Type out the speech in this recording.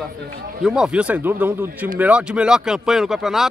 E o Malvino, sem dúvida, um do time de melhor campanha no campeonato.